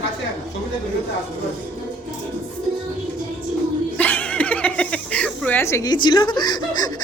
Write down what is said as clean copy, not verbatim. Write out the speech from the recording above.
প্রয়াস এগিয়েছিল।